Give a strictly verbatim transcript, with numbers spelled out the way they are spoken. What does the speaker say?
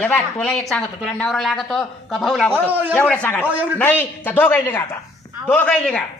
हे बघ, तुला एक सांगतो, तुला नवरा लागतो का भाऊ लागतो? हो, एवढं- एवढं सांगा. हो, एवढं- नाही तर दोघंही निघा आता, दोघंही निघा.